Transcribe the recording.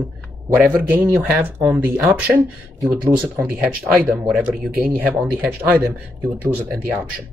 Whatever gain you have on the option, you would lose it on the hedged item. Whatever you gain you have on the hedged item, you would lose it in the option.